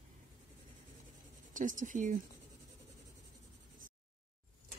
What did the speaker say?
Just a few.